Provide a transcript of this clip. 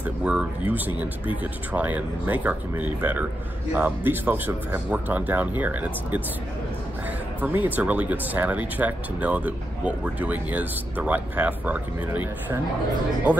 That we're using in Topeka to try and make our community better, these folks have worked on down here, and it's for me, it's a really good sanity check to know that what we're doing is the right path for our community. Over.